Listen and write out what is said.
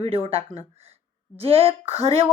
Video टाकणं. जे खरे.